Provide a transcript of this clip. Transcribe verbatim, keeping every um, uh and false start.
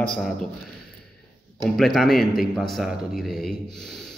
Invasato, completamente invasato direi.